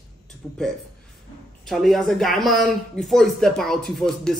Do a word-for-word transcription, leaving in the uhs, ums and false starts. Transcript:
To put perf. Charlie, as a guy, man, before you step out, you first.